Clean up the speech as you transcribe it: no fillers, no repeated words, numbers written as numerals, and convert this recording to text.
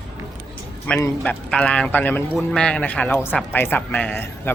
มันแบบตารางตอนนี้มันวุ่นมากนะคะ เราสับไปสับมาแล้ว